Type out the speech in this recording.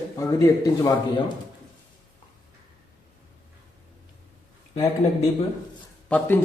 പകുതി 8 inch mark ചെയ്യാം. Back neck deep 10 inch.